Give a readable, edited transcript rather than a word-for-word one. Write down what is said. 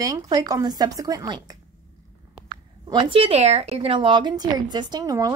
Then click on the subsequent link. Once you're there, you're going to log into your existing New